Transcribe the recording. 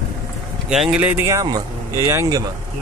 Yangilaydiganmi? Yo yangimi?